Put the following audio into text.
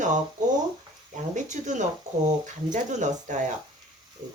넣었고 양배추도 넣고 감자도 넣었어요.